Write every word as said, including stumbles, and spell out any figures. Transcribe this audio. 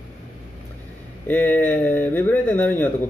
えー、ウェブライターになるにはと。